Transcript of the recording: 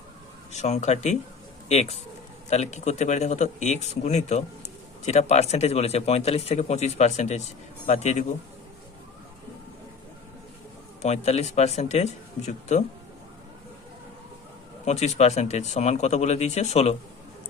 সংখ্যাটি এক্স। তাহলে কি করতে পারি দেখো তো, এক্স গুণিত যেটা পার্সেন্টেজ বলেছে 45 থেকে 25 পার্সেন্টেজ, বাদ দিয়ে দিব 45% যুক্ত 25% সমান কত বলে দিয়েছে? 16।